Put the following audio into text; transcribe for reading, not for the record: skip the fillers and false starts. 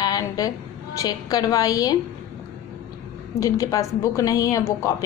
And check करवाइए। जिनके पास book नहीं है वो कॉपी।